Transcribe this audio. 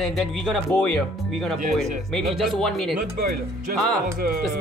And then we're gonna boil. We're gonna boil. Yes. Maybe just 1 minute. Not boil. Just for the just.